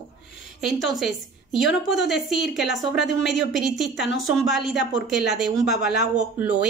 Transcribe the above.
Entonces, yo no puedo decir que las obras de un medio espiritista no son válidas porque la de un babalawo lo